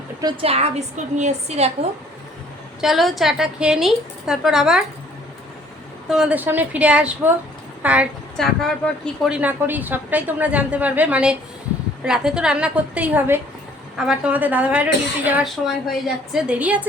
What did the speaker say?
একটু চা বিস্কুট নিয়ে এসেছি, দেখো। চলো চাটা খেয়ে নিই, তারপর আবার তোমাদের সামনে ফিরে আসবো। আর চা খাওয়ার পর কি করি না করি সবটাই তোমরা জানতে পারবে। মানে রাতে তো রান্না করতেই হবে, আবার তোমাদের দাদাভাইয়েরও ডিউটি যাওয়ার সময় হয়ে যাচ্ছে, দেরি আছে।